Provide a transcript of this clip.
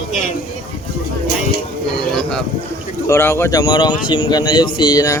นี่นะครับ เราก็จะมาลองชิมกันนะ FC นะ